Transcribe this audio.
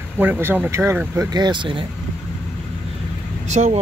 when it was on the trailer and put gas in it. So